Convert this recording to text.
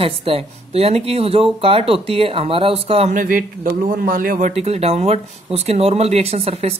खींचता है। तो यानी कि जो कार्ट होती है हमारा, उसका हमने वेट W1 मान लिया वर्टिकली डाउनवर्ड, उसके normal reaction surface.